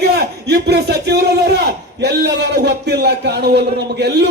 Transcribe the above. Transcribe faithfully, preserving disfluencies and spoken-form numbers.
ಇಬ್ರು ಸಚಿವರು ಅದಾರ, ಎಲ್ಲದಾರ ಗೊತ್ತಿಲ್ಲ, ಕಾಣುವಲ್ರು ನಮ್ಗೆ ಎಲ್ಲೂ.